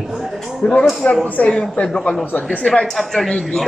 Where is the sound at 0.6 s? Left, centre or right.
Left.